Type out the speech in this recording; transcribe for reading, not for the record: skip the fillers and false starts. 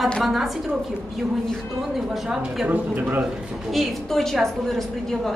А 12 років його ніхто не вважав як голову. Просто не брали принципово. І в той час, коли розподіла.